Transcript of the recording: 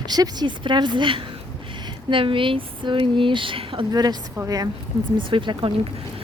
Szybciej sprawdzę na miejscu, niż odbiorę swoje, więc mi swój flakonik.